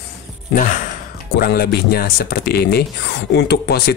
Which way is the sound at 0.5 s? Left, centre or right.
Left.